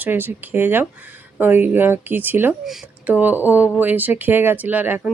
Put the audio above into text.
এসে খেয়ে যাও। ওই কী ছিল, তো ও এসে খেয়ে গেছিলো। আর এখন।